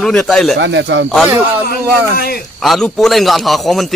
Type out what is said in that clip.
Ne tai le. Alu po le nga lha khom an.